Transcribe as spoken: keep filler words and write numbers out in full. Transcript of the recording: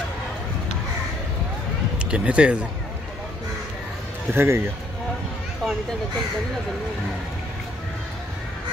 कितनी तेज है, कित्थे गई है? पानी के अंदर चलता नहीं नजर नहीं।